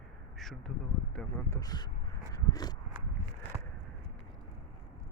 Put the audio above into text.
Şurada da var Dementor.